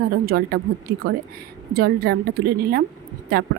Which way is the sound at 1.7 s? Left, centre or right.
Right.